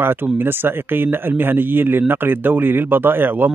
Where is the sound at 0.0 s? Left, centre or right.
Right.